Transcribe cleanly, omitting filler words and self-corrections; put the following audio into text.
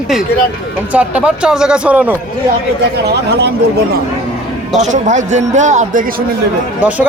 এবং চারটা বার চার জায়গায় ছড়ানো। জি, আপনি দেখান, আমার ভালো আমি বলবো না, দর্শক ভাই জেনবে আর দেখে শুনে নেবে। দর্শক।